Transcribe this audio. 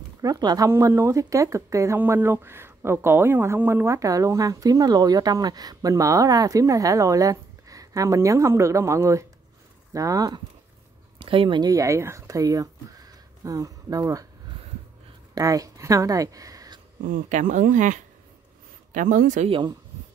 Rất là thông minh luôn, thiết kế cực kỳ thông minh luôn. Đồ cổ nhưng mà thông minh quá trời luôn ha. Phím nó lồi vô trong này, mình mở ra phím này thể lồi lên ha, mình nhấn không được đâu mọi người. Đó, khi mà như vậy thì đâu rồi, đây, nó đây, cảm ứng ha, cảm ứng sử dụng.